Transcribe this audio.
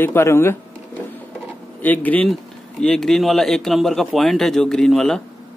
देख पा रहे होंगे एक ग्रीन, ये ग्रीन वाला एक नंबर का पॉइंट है जो ग्रीन वाला।